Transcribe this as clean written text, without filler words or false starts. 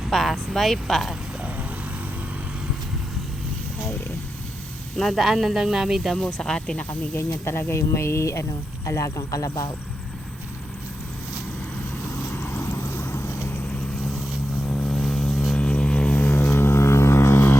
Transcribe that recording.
Pass, bypass. Oh. Ay, nadaanan lang namin damo sa kati na kami. Ganyan talaga yung may ano, alagang kalabaw.